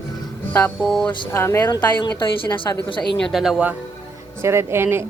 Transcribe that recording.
Tapos, meron tayong ito yung sinasabi ko sa inyo, dalawa. Si Red N.